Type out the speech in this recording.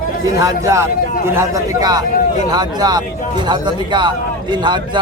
3000, 3000 টাকা, 3000, 3000 টাকা, 3000।